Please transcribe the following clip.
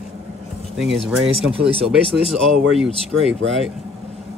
Thing is raised completely. So basically this is all where you would scrape, right?